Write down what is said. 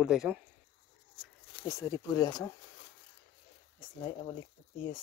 पुर्दैछौँ, यसरी पुरिरहेछौँ। यसलाई अब अलिकति।